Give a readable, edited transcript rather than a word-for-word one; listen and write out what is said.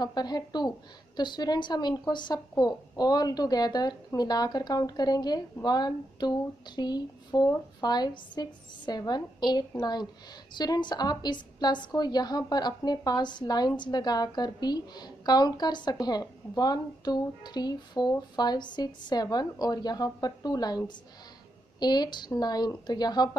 पर है 2। तो स्टूडेंट्स हम इनको सबको ऑल टुगेदर मिलाकर काउंट करेंगे। 1 2 3 4 5 6 7 8 9। स्टूडेंट्स आप इस प्लस को यहाँ पर अपने पास लाइंस लगाकर भी काउंट कर सकते हैं। 1 2 3 4 5 6 7 और यहाँ पर 2 लाइंस 8 9। तो यहाँ पर।